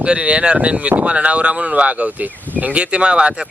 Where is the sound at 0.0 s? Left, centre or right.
Right.